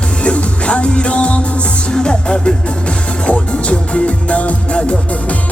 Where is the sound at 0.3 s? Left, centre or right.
Left.